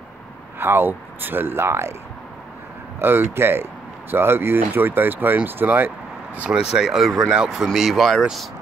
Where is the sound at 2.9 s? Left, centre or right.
Right.